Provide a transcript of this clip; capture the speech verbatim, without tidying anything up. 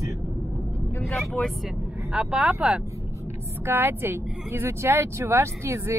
Юнгапоси. А папа с Катей изучают чувашский язык.